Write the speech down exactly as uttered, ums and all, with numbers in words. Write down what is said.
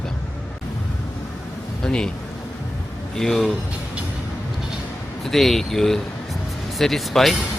Honey, you today you satisfied?